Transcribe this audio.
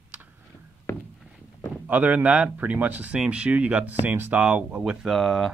Other than that, pretty much the same shoe. You got the same style with the